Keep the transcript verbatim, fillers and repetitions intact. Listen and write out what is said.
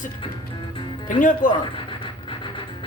백렬권.